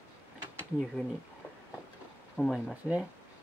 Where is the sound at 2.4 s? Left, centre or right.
Left.